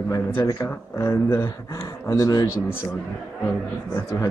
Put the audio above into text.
By Metallica and an original song that we had.